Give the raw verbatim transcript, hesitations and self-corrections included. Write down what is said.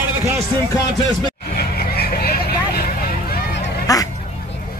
The costume contest.